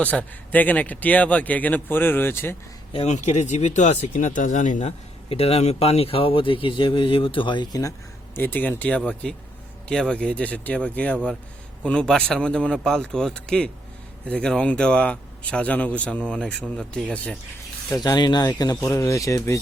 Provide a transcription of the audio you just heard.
Sir দেখেন একটা টিয়া পাখি এখানে পড়ে রয়েছে, এখন কেটে জীবিত আছে কিনা তা জানি না। এটার আমি পানি খাওয়াবো, দেখি যে জীবিত হয় কিনা। এটি টিয়া পাখি, টিয়া পাখি এই দেশের টিয়া পাখি। আবার কোনো বাসার মধ্যে মনে পালতো কি, এদিকে রং দেওয়া, সাজানো গুছানো অনেক সুন্দর, ঠিক আছে। তা জানি না এখানে পড়ে রয়েছে।